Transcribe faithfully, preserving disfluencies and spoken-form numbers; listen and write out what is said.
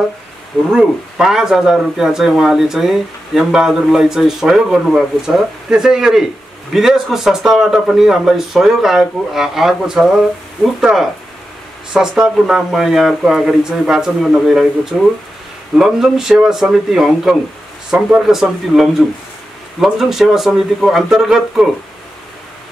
रु पाँच हजार रुपियाँ चाहिँ उहाँले चाहिँ यमबहादुरलाई चाहिँ सहयोग गर्नुभएको छ। त्यसै गरी विदेशको संस्थाबाट पनि हामीलाई सहयोग आएको आएको छ। उक्त संस्थाको नाममा यहाँहरूको अगाडि चाहिँ वाचन गर्न गइरहेको छु। लमजुङ सेवा समिति हङकङ सम्पर्क समिति लमजुङ लमजुङ सेवा समितिको अन्तर्गतको।